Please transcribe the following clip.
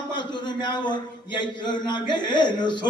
पासून म्याव यायचं नागेन.